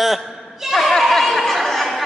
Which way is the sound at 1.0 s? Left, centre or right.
Centre.